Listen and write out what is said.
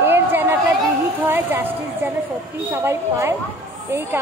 এর যেন একটা বিহিত হয়, জাস্টিস যেন সত্যিই সবাই পায়, এই।